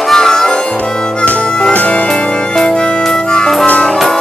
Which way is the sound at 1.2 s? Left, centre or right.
Left.